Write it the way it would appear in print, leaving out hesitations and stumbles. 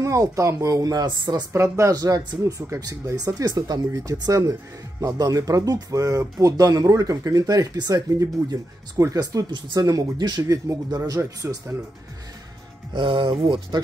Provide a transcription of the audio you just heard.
Там у нас распродажи, акции, ну все как всегда. И, соответственно, там вы видите цены на данный продукт. Под данным роликом в комментариях писать мы не будем, сколько стоит, потому что цены могут дешеветь, могут дорожать, все остальное. Вот. Так.